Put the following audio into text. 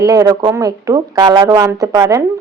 এরকম একটু কালারও আনতে পারেন।